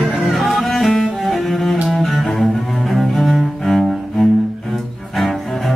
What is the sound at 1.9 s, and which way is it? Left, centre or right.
Cello, centre.